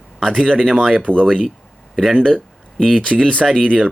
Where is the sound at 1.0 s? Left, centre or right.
Left.